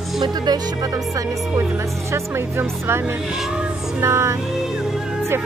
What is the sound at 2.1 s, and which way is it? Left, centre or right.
Speech, right.